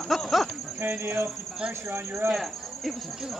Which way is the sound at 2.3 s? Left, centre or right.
Centre.